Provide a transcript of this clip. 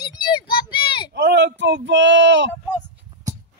C'est nul, papé. Oh, pauvre.